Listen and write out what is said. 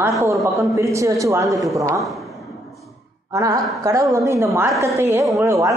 மார்க்கம் ஒரு பக்கம் பிரித்து வச்சு வாழ்ந்துட்டுருக்குறோம். ஆனால் கடவுள் வந்து இந்த மார்க்கத்தையே உங்களுடைய வாழ்க்கை.